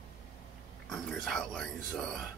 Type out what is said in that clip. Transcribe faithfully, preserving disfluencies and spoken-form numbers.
And there's hotlines uh,